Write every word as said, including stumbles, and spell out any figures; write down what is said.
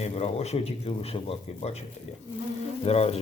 Брав. Ось тільки у собаки, бачите як? Зразу.